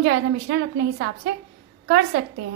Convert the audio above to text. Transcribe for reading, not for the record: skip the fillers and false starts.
ज़्यादा मिश्रण अपने हिसाब से कर सकते हैं।